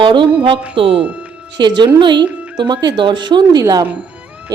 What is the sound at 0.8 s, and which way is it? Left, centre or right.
Speech, centre.